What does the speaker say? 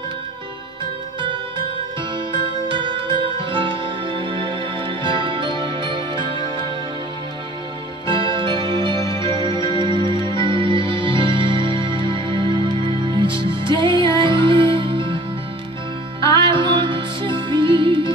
Each day I live, I want to be.